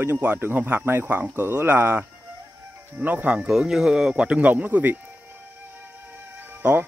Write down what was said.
Những quả trứng hồng hạc này khoảng cỡ là nó khoảng cỡ như quả trứng ngỗng đó quý vị. To.